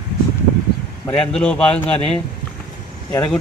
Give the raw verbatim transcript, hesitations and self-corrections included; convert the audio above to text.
మరి అందులో భాగంగానే ఎర్రగుంట.